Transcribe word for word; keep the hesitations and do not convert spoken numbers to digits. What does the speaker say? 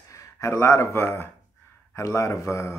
Had a lot of uh, had a lot of uh,